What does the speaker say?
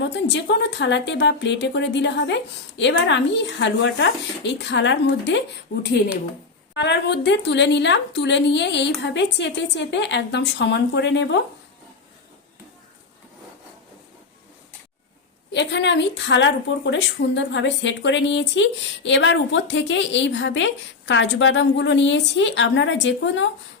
মতন যে কোনো থালাতে বা প্লেটে করে দিলে হবে। এবার আমি হালুয়াটা এই থালার মধ্যে উঠিয়ে নেব। থালার মধ্যে তুলে নিলাম। তুলে নিয়ে এইভাবে চেপে চেপে একদম সমান করে নেব। এখানে আমি থালার উপর করে সুন্দরভাবে সেট করে নিয়েছি। এবার উপর থেকে এইভাবে কাজু বাদামগুলো নিয়েছি। আপনারা যে কোনো